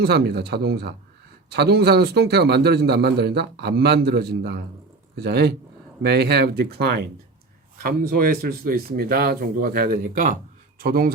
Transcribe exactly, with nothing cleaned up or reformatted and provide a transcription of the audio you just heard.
자동사입니다. 자동사. 자동사는 수동태가 만들어진다, 안 만들어진다? 안 만들어진다. 그죠? May have declined. 감소했을 수도 있습니다. 정도가 돼야 되니까 조동사.